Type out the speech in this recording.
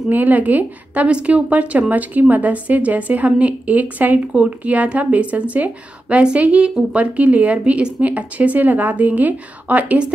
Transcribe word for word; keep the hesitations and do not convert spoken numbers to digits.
लगे तब इसके ऊपर चम्मच की मदद से जैसे हमने एक साइड कोट किया था बेसन से, वैसे ही ऊपर की लेयर भी इसमें अच्छे से लगा देंगे और इस।